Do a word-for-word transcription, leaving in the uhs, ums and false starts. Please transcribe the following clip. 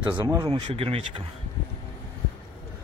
Это замажем еще герметиком.